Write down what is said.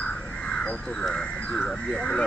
கொளத்தூரில் 5 இடத்துல.